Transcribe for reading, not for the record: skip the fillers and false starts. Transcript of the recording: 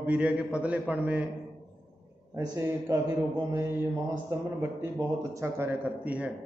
वीर्य के पतलेपन में, ऐसे काफ़ी रोगों में ये महास्तंभन बट्टी बहुत अच्छा कार्य करती है।